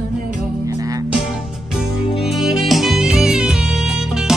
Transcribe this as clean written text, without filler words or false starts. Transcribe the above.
เนี่ยนะฮะ